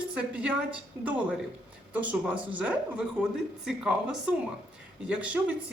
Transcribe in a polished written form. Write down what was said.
Це 5 доларів. Тож у вас вже виходить цікава сума. Якщо ви ці